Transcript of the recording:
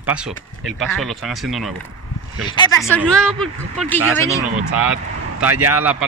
El paso lo están haciendo nuevo. El paso es nuevo porque yo he venido. Nuevo. Está ya la parte.